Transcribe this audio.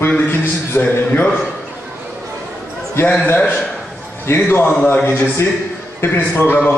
Bu yıl ikincisi düzenleniyor. Yender, Yeni Doğanlar Gecesi. Hepiniz programa